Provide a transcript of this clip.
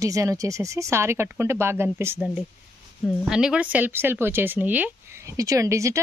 Design వచ్చేసేసి sorry కట్టుకుంటే బాగా కనిపిస్తుందండి. అన్నీ కూడా సెల్ఫ్ సెల్ఫ్ వచ్చేసినాయి. ఇది చూడండి, డిజిటల్.